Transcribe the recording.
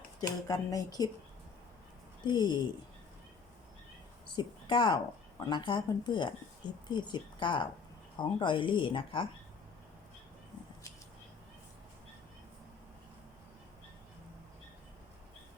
เจอกันในคลิป ที่ 19 นะคะเพื่อนๆ คลิปที่ 19 ของดอยลี่นะคะ